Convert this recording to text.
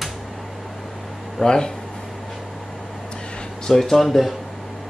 Right? So it's on the.